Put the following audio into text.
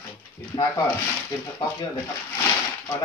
สินค้าก็เต็มสต็อกเยอะเลยครับ